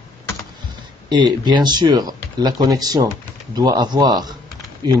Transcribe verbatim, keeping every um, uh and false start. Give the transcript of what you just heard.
Et bien sûr, la connexion doit avoir une